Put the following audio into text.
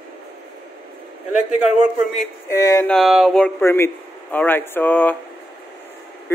Electrical work permit and work permit. Alright, so.